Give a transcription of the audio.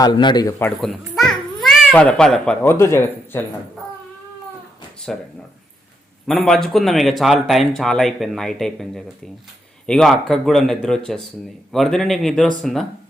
చాలు నడు, ఇక పడుకుందాం. పద పద పద, వద్దు జగతి, చల్ నడు. సరే నడు, మనం పంచుకుందాం ఇక. చాలా టైం చాలా అయిపోయింది, నైట్ అయిపోయింది జగతి. ఇగో అక్కకు కూడా నిద్ర వచ్చేస్తుంది. వర్ధిని, నీకు నిద్ర వస్తుందా?